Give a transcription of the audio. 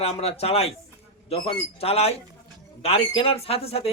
আমরা চালাই, যখন চালাই গাড়ি কেনার সাথে সাথে।